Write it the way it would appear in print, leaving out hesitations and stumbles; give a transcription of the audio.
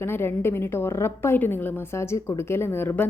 2 minute ഉറപ്പായിട്ട് നിങ്ങൾ massage കൊടുക്കൽ നിർബന്ധം.